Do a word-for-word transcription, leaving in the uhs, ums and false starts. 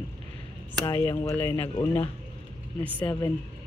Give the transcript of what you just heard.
Sayang walay nag-una na seven.